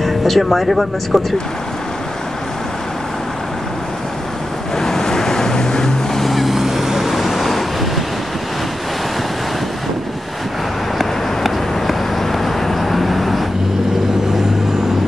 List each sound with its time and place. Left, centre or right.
0.0 s speech: centre
4.7 s vehicle: centre
6.2 s vehicle: centre
11.0 s vehicle: centre